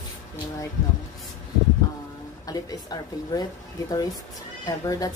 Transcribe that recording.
Yeah, right now. Alip is our favorite guitarist ever. That's